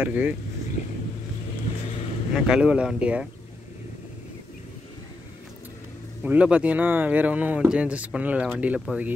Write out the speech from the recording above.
இருக்குது. இன்னும் கழுவலை வண்டியை. உள்ளே பார்த்தீங்கன்னா வேறு ஒன்றும் சேஞ்சஸ் பண்ணலை வண்டியில் இப்போதைக்கு.